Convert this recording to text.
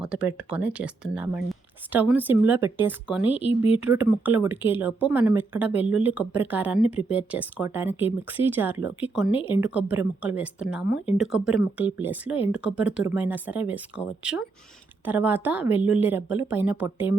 మూత పెట్టుకొని చేస్తున్నామండి. స్టవ్ను సిమ్లో పెట్టేసుకొని ఈ బీట్రూట్ ముక్కలు ఉడికేలోపు మనం ఇక్కడ వెల్లుల్లి కొబ్బరి కారాన్ని ప్రిపేర్ చేసుకోవటానికి మిక్సీ జార్లోకి కొన్ని ఎండు కొబ్బరి ముక్కలు వేస్తున్నాము. ఎండు కొబ్బరి ముక్కల ప్లేస్లో ఎండు కొబ్బరి తురుమైనా సరే వేసుకోవచ్చు. తర్వాత వెల్లుల్లి రెబ్బలు పైన పొట్టేమి.